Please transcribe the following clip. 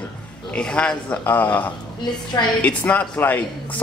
It has Let's try it. It's not like.